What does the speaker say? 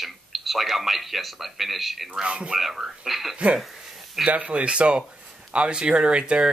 So I got Mike Chiesa by finish in round whatever. Definitely. So, obviously, you heard it right there.